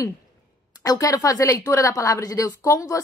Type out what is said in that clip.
Eu quero fazer leitura da palavra de Deus com você.